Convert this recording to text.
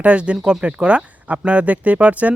28 দিন কমপ্লিট করা। আপনারা দেখতেই পারছেন।